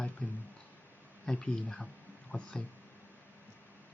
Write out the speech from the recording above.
เป็น IP นะครับ กด save.